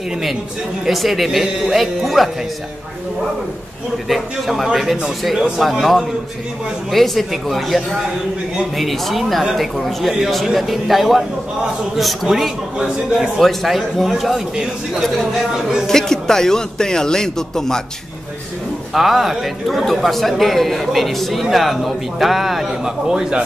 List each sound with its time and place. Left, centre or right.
0.8 s speech: centre
4.1 s speech: centre
6.9 s speech: centre
12.7 s a man's voice: centre
13.4 s speech: centre
15.9 s a man's voice: centre
18.9 s speech: centre